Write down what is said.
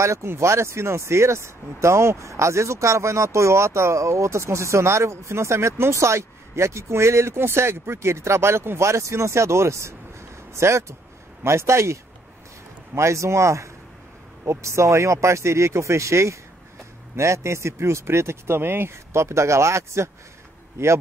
Com várias financeiras, então às vezes o cara vai numa Toyota, outras concessionárias, o financiamento não sai. E aqui com ele, ele consegue, porque ele trabalha com várias financiadoras, certo? Mas tá aí, mais uma opção aí, uma parceria que eu fechei, né? Tem esse Prius preto aqui também, top da galáxia. E é